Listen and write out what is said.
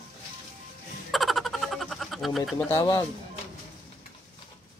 Oh, may tumatawag.